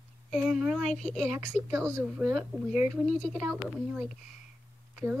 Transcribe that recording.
In real life, it actually feels real weird when you take it out, but when you like feel